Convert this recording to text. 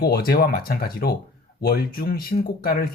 어제와 마찬가지로 월중 신고가를